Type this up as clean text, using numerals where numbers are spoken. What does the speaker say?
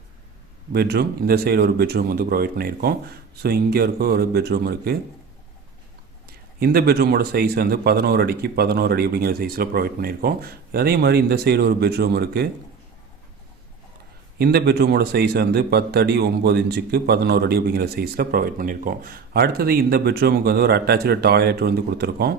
Bedroom. இந்த side ஒரு bedroom வந்து ப்ரொவைட் பண்ணியிருக்கோம். ஸோ இங்கே இருக்க ஒரு பெட்ரூம் இருக்குது. இந்த பெட்ரூமோட சைஸ் வந்து 11 அடிக்கு 11 அடி அப்படிங்கிற சைஸில் ப்ரொவைட் பண்ணியிருக்கோம். அதே மாதிரி இந்த சைடு ஒரு பெட்ரூம் இருக்குது. இந்த பெட்ரூமோட சைஸ் வந்து 10 அடி 9 இன்ச்சுக்கு 11 அடி அப்படிங்கிற சைஸில் ப்ரொவைட் பண்ணியிருக்கோம். அடுத்தது இந்த பெட்ரூமுக்கு வந்து ஒரு அட்டாச்சு டாய்லெட் வந்து கொடுத்துருக்கோம்.